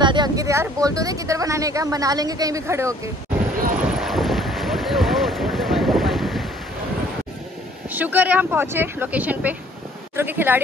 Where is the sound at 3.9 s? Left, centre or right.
Centre.